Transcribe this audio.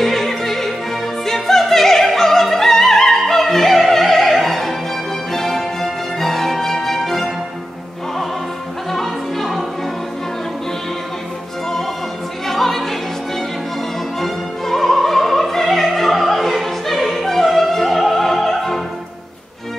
Сердце ты.